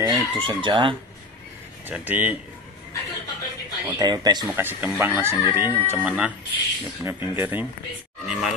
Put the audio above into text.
Itu saja. Jadi otai-otai semua kasih kembang lah sendiri macam mana dia punya fingering. Ini malam.